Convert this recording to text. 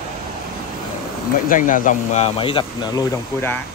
Mệnh danh là dòng máy giặt lồi đồng cối đá.